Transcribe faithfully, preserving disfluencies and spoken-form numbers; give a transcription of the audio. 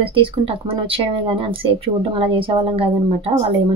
తీసుకుని టక్కుమని వచ్చేయడమే కానీ అంతసేపు చూడడం అలా చేసేవాళ్ళం కాదనమాట. వాళ్ళు ఏమన్నా.